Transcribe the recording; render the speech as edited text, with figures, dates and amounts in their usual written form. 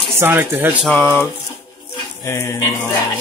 Sonic the Hedgehog and